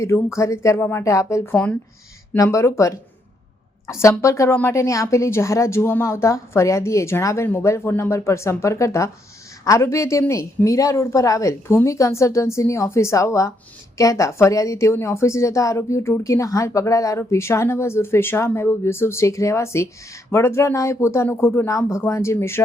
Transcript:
Room ખરીદ કરવા માટે આપેલ ફોન નંબર ઉપર સંપર્ક કરવા માટેની આપેલી જાહેરાત જોવામાં આવતા ફરિયાદીએ જણાવેલ mobile phone number પર સંપર્ક કરતા આરોપીએ તેમને મીરા રોડ પર આવેલ ભૂમિ કન્સલ્ટન્સીની ઓફિસ આવવા કહેતા ફરિયાદી તેઓની ઓફિસે જતા આરોપીઓ ટોળકીના હાલ પકડાયેલ આરોપી શાહનવાઝ ઉર્ફે શાહ મહેબૂબ યુસુફ શેખ, રહેવાસી વડોદરા નામે પોતાનું ખોટું નામ ભગવાનજી મિશ્રા.